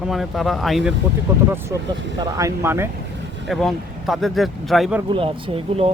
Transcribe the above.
মানে তারা আইনের প্রতি কতটা শ্রদ্ধাশীল, তারা আইন মানে এবং তাদের যে ড্রাইভারগুলো আছে এগুলো।